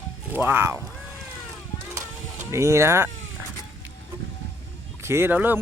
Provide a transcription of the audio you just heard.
ว้าว นี่นะฮะ โอเคเราเริ่ม